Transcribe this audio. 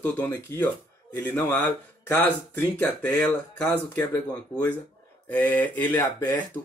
Tô dando aqui, ó, ele não abre. Caso trinque a tela, caso quebre alguma coisa, ele é aberto.